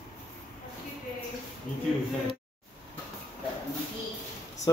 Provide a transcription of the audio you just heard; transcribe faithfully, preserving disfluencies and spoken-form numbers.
You too. Thanks.